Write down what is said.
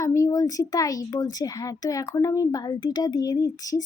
আমি বলছি তাই? বলছে হ্যাঁ। তো এখন আমি বালতিটা দিয়ে দিচ্ছি।